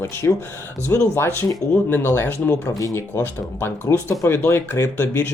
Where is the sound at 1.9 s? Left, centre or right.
Left.